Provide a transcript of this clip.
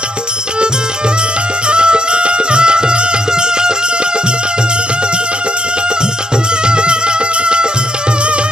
(no speech)